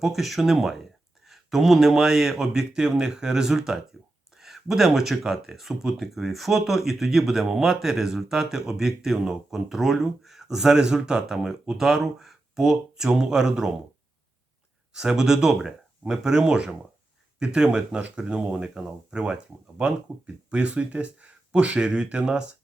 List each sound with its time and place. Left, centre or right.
0.0 s speech: centre
14.9 s speech: centre